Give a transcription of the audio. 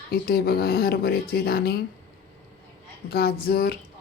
इथे बघा हरभऱ्याचे दाणे, गाजर.